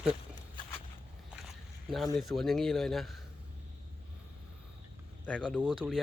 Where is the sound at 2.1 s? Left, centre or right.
Centre.